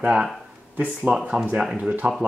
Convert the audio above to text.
That this slot comes out into the top